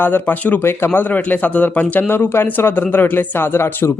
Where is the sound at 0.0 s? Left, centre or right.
Left.